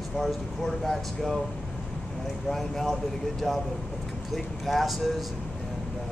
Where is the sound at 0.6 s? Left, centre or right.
Centre.